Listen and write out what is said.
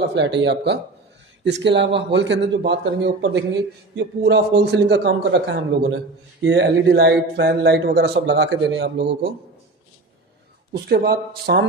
Flat है ये आपका। इसके अलावा हॉल के अंदर जो बात करेंगे, ऊपर देखेंगे ये पूरा फॉल सीलिंग का काम कर रखा है हम लोगों ने। ये LED light, fan light वगैरह सब लगा के दे रहे हैं आप लोगों को। उसके बाद सामने।